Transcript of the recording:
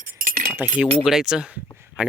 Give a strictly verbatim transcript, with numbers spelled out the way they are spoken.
आता हे उघडायचं आणि.